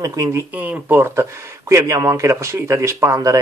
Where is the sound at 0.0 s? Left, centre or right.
Right.